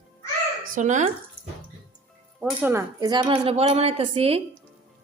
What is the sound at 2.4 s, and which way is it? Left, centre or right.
A woman's voice, centre.